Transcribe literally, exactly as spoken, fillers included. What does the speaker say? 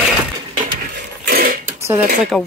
So that's like a